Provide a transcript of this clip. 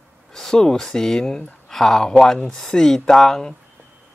四神下凡四冬。